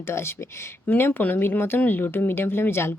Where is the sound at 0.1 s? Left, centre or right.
Left.